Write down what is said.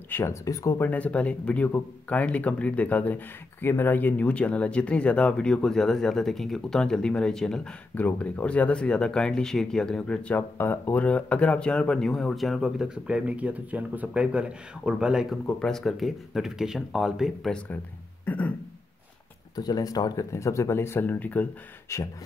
Shells. इसको पढ़ने से पहले वीडियो को काइंडली कंप्लीट देखा करें, क्योंकि मेरा ये न्यू चैनल है। जितनी ज़्यादा वीडियो को ज़्यादा से ज़्यादा देखेंगे उतना जल्दी मेरा ये चैनल ग्रो करेगा। और ज़्यादा से ज़्यादा काइंडली शेयर किया करें। और अगर आप चैनल पर न्यू हैं और चैनल को अभी तक सब्सक्राइब नहीं किया तो चैनल को सब्सक्राइब करें और बेल आइकन को प्रेस करके नोटिफिकेशन ऑल पे प्रेस कर दें। तो चलें स्टार्ट करते हैं। सबसे पहले सिलिंड्रिकल शेल।